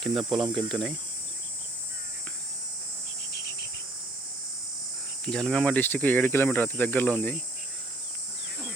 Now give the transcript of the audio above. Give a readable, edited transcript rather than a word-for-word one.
కింద పొలంకి వెళ్తున్నాయి. జనగామ డిస్టిక్ 7 కిలోమీటర్ అతి దగ్గరలో ఉంది.